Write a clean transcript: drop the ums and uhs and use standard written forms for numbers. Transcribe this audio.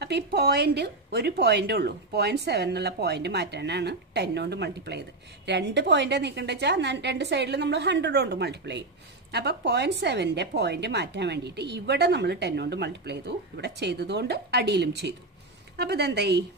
അപ്പോൾ ഈ പോയിന്റ് ഒരു പോയിന്റേ ഉള്ളൂ. 0.7 എന്നുള്ള പോയിന്റ് മാറ്റാനാണ് 10 കൊണ്ട് മൾട്ടിപ്ലൈ ചെയ്ത്. രണ്ട് പോയിന്റ് നീക്കേണ്ട വെച്ചാൽ രണ്ട് സൈഡിൽ നമ്മൾ 100 കൊണ്ട് മൾട്ടിപ്ലൈ ചെയ്യും. അപ്പോൾ 0.7-ന്റെ പോയിന്റ് മാറ്റാൻ വേണ്ടിയിട്ട് ഇവിടെ നമ്മൾ 10 കൊണ്ട് മൾട്ടിപ്ലൈ ചെയ്തു. ഇവിടെ ചെയ്തതുകൊണ്ട് അടിയിലും ചെയ്തു. അപ്പോൾ ഇതെന്തായി?